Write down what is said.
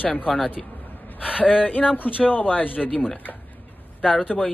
امکاناتی. اینم کوچه آبا اجدادیمونه. در رابطه با.